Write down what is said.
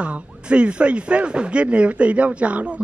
See, citizens getting everything, don't y'all?